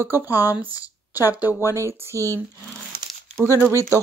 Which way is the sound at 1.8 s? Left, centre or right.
Right.